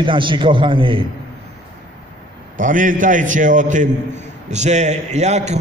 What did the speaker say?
Nasi kochani, pamiętajcie o tym, że jak